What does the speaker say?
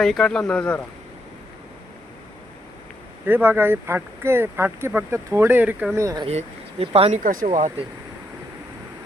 इकडला नजारा. हे बघा, हे फाटके फाटके फक्त थोडे रिकामे आहे. हे पाणी कसे वाहते.